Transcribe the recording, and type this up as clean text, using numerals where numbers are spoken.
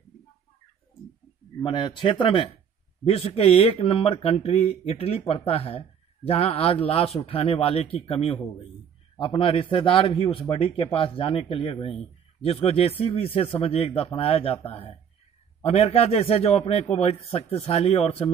माने क्षेत्र में विश्व के एक नंबर कंट्री इटली पड़ता है, जहां आज लाश उठाने वाले की कमी हो गई। अपना रिश्तेदार भी उस बॉडी के पास जाने के लिए नहीं, जिसको जेसीबी से समझिए दफनाया जाता है। अमेरिका जैसे जो अपने को बहुत शक्तिशाली और।